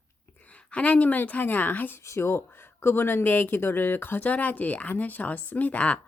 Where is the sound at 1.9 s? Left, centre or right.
Left.